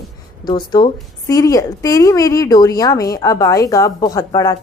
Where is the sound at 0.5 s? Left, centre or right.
Centre.